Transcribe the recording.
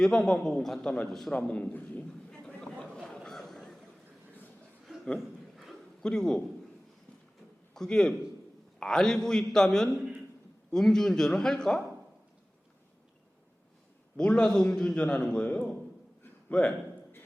예방 방법은 간단하죠. 술 안 먹는 거지. 어? 그리고 그게 알고 있다면 음주운전을 할까? 몰라서 음주운전하는 거예요. 왜?